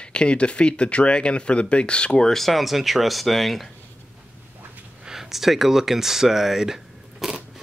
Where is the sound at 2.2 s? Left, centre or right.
Centre.